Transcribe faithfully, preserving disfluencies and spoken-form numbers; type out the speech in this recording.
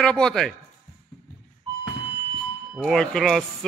Работай. Ой, красава.